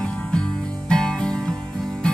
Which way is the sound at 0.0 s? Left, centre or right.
Centre.